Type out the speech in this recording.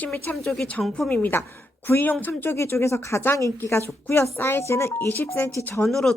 참조기 정품입니다. 구이용 참조기 중에서 가장 인기가 좋고요. 사이즈는 20cm 전후로.